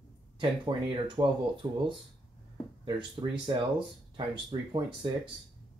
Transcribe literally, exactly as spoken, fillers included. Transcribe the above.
ten point eight or twelve volt tools. There's three cells times three point six.